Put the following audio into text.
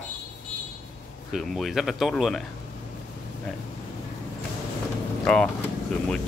Khử mùi rất là tốt luôn ạ. Đấy. To, khử mùi.